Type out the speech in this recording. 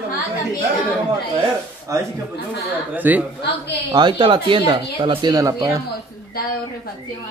Ajá, también vamos a traer. Ahí sí que pues yo lo voy a traer. ¿Sí? Aunque ahí está la tienda de La Paz. Dado refacción.